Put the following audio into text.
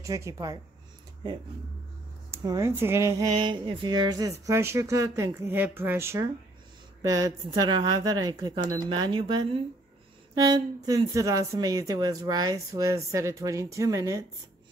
Tricky part. Yeah. Alright, so you're gonna hit, if yours is pressure cooked, then hit pressure. But since I don't have that, I click on the menu button. And since the last time I used it was rice, was set at 22 minutes.